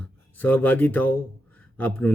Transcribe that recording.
સહભાગી થાઓ. આપનું.